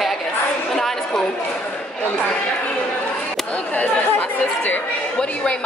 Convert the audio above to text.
I guess. A 9 is cool. Okay. Little cousin, my sister. What do you rate